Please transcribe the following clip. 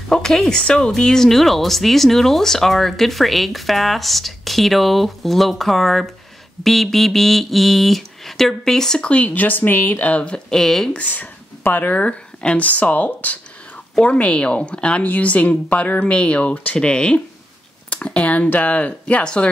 Okay, so these noodles are good for egg fast, keto, low carb, BBBE. They're basically just made of eggs, butter, and salt, or mayo. And I'm using butter mayo today. And yeah, so